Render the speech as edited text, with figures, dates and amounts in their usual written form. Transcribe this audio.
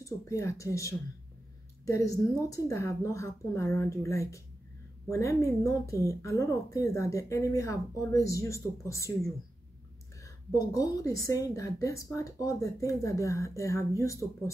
To pay attention. There is nothing that have not happened around you. Like, when I mean nothing, a lot of things that the enemy have always used to pursue you. But God is saying that despite all the things that they have used to pursue